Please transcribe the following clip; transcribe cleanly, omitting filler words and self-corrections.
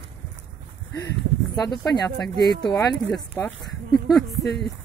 Сзаду понятно, где Этуаль, где Спарт. Все.